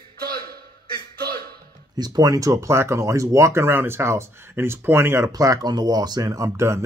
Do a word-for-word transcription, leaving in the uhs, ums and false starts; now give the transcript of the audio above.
Done. It's done. He's pointing to a plaque on the wall. He's walking around his house and he's pointing at a plaque on the wall saying, I'm done.